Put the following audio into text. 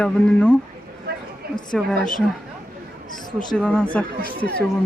Давнину оця вежа служила на захисті цього.